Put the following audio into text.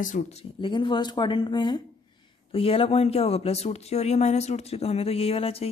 √3, लेकिन first quadrant में है तो ये वाला पॉइंट क्या होगा, प्लस √3 और ये माइनस √3, तो हमें तो यही वाला चाहिए।